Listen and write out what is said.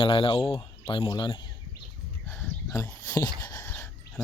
อะไรแล้วโอ้ไปหมดแล้วนี่ อันนี้